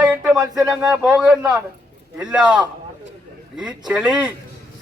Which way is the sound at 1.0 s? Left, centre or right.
Centre.